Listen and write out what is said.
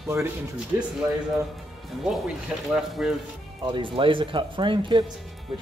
Load it into this laser, and what we get left with are these laser cut frame kits, which